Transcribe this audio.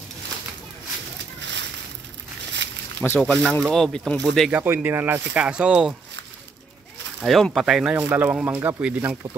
Masukal ng loob. Itong bodega ko hindi na nasikaso. Ayun, patay na yung dalawang mangga. Pwede nang puto.